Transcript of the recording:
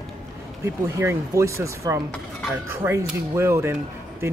People hearing voices from a crazy world and they're